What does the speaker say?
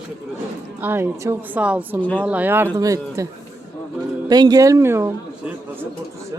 Ay çok sağ olsun vallahi yardım etti. Ben gelmiyorum. Şey, pasaportu sen.